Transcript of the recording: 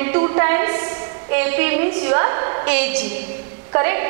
2 times AP means your AG, correct?